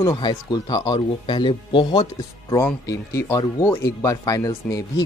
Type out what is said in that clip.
High school था और वो पहले बहुत स्ट्रॉन्ग टीम थी और वो एक बार फाइनल्स में भी।